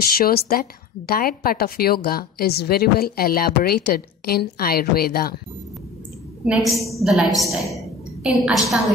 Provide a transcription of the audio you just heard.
Shows that diet part of yoga is very well elaborated in Ayurveda. Next, the lifestyle. In Ashtanga